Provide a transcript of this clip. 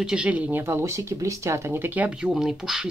Утяжеление, волосики блестят, они такие объемные, пушистые.